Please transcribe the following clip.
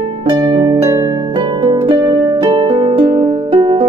(no speech)